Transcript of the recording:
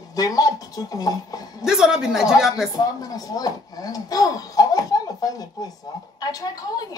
The map took me. This one not be Nigeria person. 5 minutes late, man. I was trying to find a place, huh? I tried calling you.